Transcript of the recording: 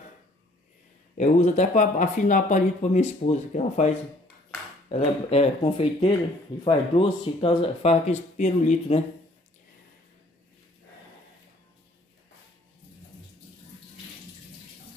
Eu uso até para afinar palito para minha esposa, que ela faz, ela é confeiteira e faz doce, faz aqueles pirulitos, né?